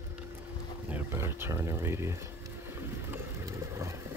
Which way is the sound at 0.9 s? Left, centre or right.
Centre.